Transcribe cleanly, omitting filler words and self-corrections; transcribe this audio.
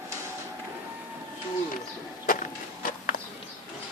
Suru.